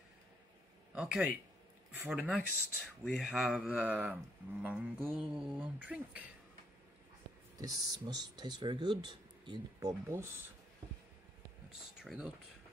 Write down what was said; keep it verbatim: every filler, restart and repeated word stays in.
Okay, for the next we have a mango drink. This must taste very good. It bubbles. Let's try it out.